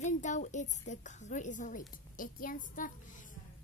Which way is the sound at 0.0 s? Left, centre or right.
Left.